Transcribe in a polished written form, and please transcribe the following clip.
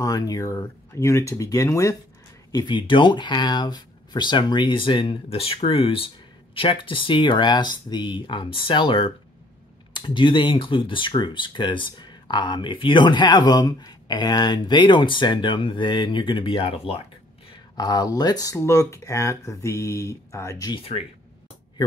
On your unit to begin with. If you don't have, for some reason, the screws, check to see or ask the seller, do they include the screws? Because if you don't have them and they don't send them, then you're going to be out of luck. Let's look at the G3. Here.